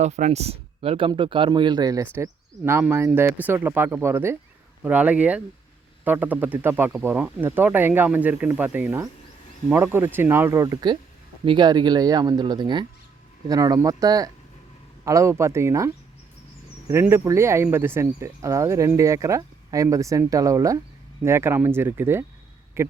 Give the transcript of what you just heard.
Hello friends, welcome to Karmugil real estate. நாம் இந்த எபிசோடில் பார்க்க போகிறது ஒரு அழகிய தோட்டத்தை பற்றி தான் பார்க்க போகிறோம். இந்த தோட்டம் எங்கே அமைஞ்சிருக்குன்னு பார்த்தீங்கன்னா, மொடக்குறிச்சி நாள் ரோட்டுக்கு மிக அருகிலேயே அமைந்துள்ளதுங்க. இதனோட மொத்த அளவு பார்த்தீங்கன்னா 2.50 சென்ட்டு, அதாவது 2 ஏக்கரா 50 சென்ட் அளவில் இந்த ஏக்கர் அமைஞ்சிருக்குது.